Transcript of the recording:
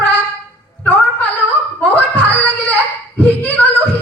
পৰা তৰ পালো, বহুত ভাল লাগিলে, শিকি গলো।